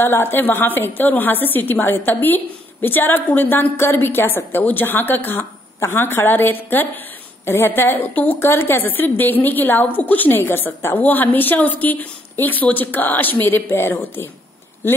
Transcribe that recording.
लाते हैं, वहां फेंकते हैं और वहां से सीटी मारते। तभी बेचारा कूड़ेदान कर भी क्या सकता है, वो जहां का तहां खड़ा रहता है, तो वो कर कैसे, सिर्फ देखने के अलावा वो कुछ नहीं कर सकता। वो हमेशा उसकी एक सोच, काश मेरे पैर होते।